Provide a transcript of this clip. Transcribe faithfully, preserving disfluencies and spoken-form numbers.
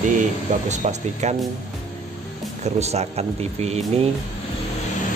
Jadi bagus pastikan kerusakan T V ini.